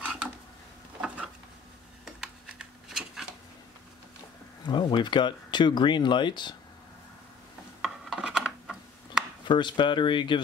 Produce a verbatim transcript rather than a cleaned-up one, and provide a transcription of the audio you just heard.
Well, we've got two green lights. First battery gives